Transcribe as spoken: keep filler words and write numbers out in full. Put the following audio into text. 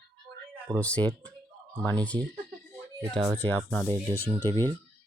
পুরো সেট বানিয়েছি। এটা হচ্ছে আপনাদের ড্রেসিং টেবিল।